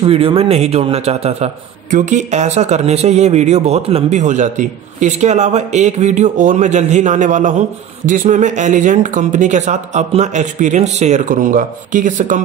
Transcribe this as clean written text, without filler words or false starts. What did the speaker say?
Video में नहीं जोड़ना चाहता था, क्योंकि ऐसा करने से ये वीडियो बहुत लंबी हो जाती। इसके अलावा एक वीडियो और मैं जल्द ही लाने वाला हूं जिसमें मैं एलिजेंट कंपनी के साथ अपना एक्सपीरियंस शेयर करूंगा कि इस।